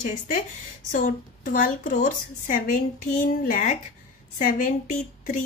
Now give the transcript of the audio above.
చేస్తే so 12 crores 17 lakh 73.